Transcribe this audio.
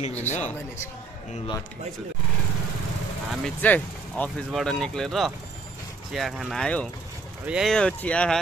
निक्लिने हो? ल ठिक छ। हामी चाहिँ अफिसबाट निक्लेर चिया खान आयो। अब यही हो चिया।